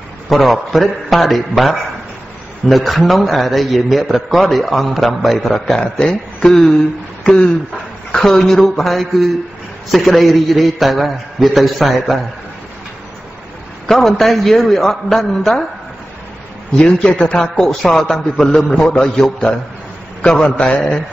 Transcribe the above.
ប្រព្រឹត្តបដិបត្តិនៅក្នុងអរិយមគ្គប្រកបដោយអង្គ8ប្រការទេ គឺឃើញរូបហើយ គឺសេចក្តីរីករាយទៅហើយ វាទៅសែបហើយ។ ក៏ប៉ុន្តែយើងវាអត់ដឹងតើ យើងចេះតែថាកុសលតាំងពីព្រលឹមរហូតដល់យប់ទៅ ក៏ប៉ុន្តែ